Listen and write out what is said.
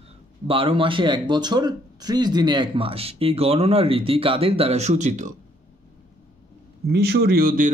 12 মাসে এক বছর, 30 দিনে এক মাস, এই গণনার রীতি কাদের দ্বারা সূচিত? মিশরীয়দের।